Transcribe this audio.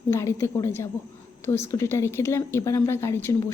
গাড়িতে করে যাব। তো স্কুটিটা রেখে দিলাম। এবার আমরা গাড়ির জন্য।